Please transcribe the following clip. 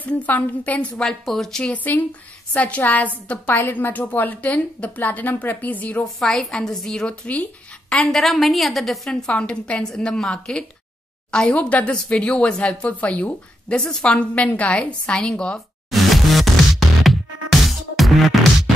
Different fountain pens while purchasing, such as the Pilot Metropolitan, the Platinum Preppy 05 and the 03, and there are many other different fountain pens in the market. I hope that this video was helpful for you. This is Fountain Pen Guy signing off.